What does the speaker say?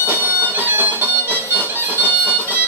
(no speech)